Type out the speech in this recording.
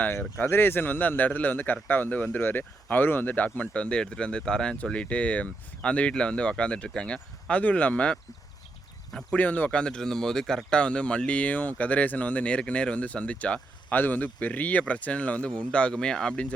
கதிரேசன் வந்து அந்த இடத்துல வந்து கரெக்டாக வந்து வந்துடுவார். அவரும் வந்து டாக்குமெண்ட் வந்து எடுத்துகிட்டு வந்து தரேன்னு சொல்லிட்டு அந்த வீட்டில் வந்து உக்காந்துட்டு இருக்காங்க. அதுவும் இல்லாமல் அப்படி வந்து உக்காந்துட்டு இருந்தபோது கரெக்டாக வந்து மல்லியும் கதிரேசன் வந்து நேருக்கு நேர் வந்து சந்திச்சா அது வந்து பெரிய பிரச்சனையில் வந்து உண்டாகுமே அப்படின்னு.